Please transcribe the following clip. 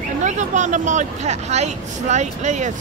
Another one of my pet hates lately has